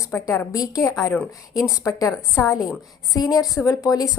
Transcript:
Inspector BK Arun, inspector Salim, senior civil police.